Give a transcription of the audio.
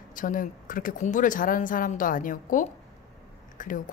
저는 그렇게 공부를 잘하는 사람도 아니었고, 그리고